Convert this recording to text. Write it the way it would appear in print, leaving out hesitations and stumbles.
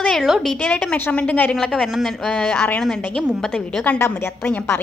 ഉള്ളൂ. ഡീറ്റെയിൽ ആയിട്ട് മെഷർമെൻറ്റും കാര്യങ്ങളൊക്കെ അറിയണമെന്നുണ്ടെങ്കിൽ മുമ്പത്തെ വീഡിയോ കണ്ടാൽ മതി, അത്രയും ഞാൻ പറയും.